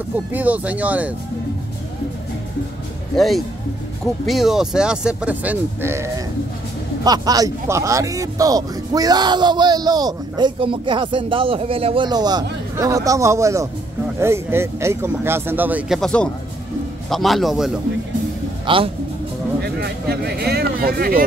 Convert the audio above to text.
Cupido, señores. Ey, Cupido se hace presente. ¡Ay, pajarito! ¡Cuidado, abuelo! ¡Ey, como que es hacendado se ve el abuelo, va! ¿Cómo estamos, abuelo? Ey, ey, ey, como que es hacendado. ¿Qué pasó? Está malo, abuelo. ¿Ah? Jodido.